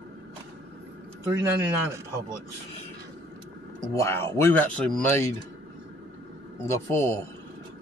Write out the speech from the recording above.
$3.99 at Publix. Wow, we've actually made the full.